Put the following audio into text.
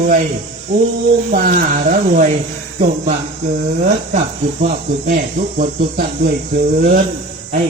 วยอุ้มมหารวยจงบังเกิดกับคุณพ่อคุณแม่ทุกคนทุกท่านด้วยเถิดให้